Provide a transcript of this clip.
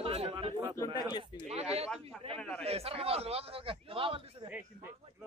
उचलून टाकले असते.